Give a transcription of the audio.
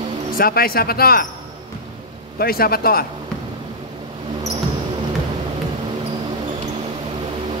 Isa pa, isa pa to ah. To, isa pa to ah.